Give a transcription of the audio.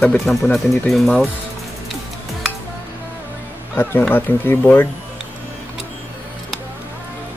Kabit lang po natin dito yung mouse at yung ating keyboard.